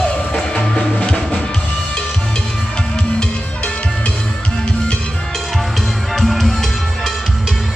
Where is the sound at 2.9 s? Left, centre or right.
Left.